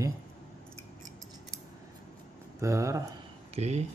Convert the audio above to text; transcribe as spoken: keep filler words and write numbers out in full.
Bentar, oke.